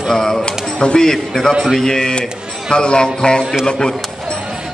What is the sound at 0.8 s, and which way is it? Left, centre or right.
Speech, left.